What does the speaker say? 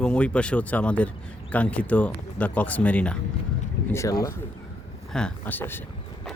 এবং ওই পাশে হচ্ছে আমাদের কাঙ্ক্ষিত the Cox Marina, ইনশাল্লাহ। হ্যাঁ, আসে আসে।